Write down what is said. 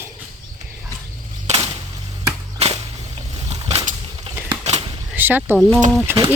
Sab tom no tshuav